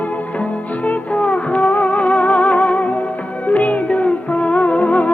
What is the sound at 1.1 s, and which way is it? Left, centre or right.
Music, left.